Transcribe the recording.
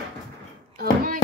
Oh my